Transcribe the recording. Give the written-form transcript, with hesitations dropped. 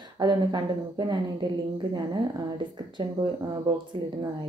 അതൊന്ന് കണ്ടു നോക്കുക. ഞാൻ അതിന്റെ ലിങ്ക് ഞാൻ ഡിസ്ക്രിപ്ഷൻ ബോക്സിൽ ഇടുന്നതായിരിക്കും.